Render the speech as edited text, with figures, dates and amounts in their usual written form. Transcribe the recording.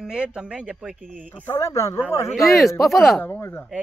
Primeiro também, depois que... Tá lembrando, vamos ajudar. Isso, pode falar. Vamos ajudar.